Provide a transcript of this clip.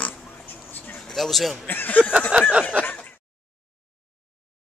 That was him.